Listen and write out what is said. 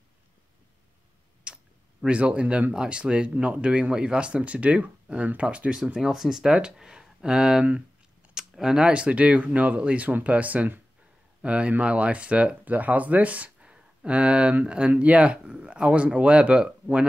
result in them actually not doing what you've asked them to do and perhaps do something else instead. And I actually do know of at least one person in my life that has this. And yeah, I wasn't aware, but when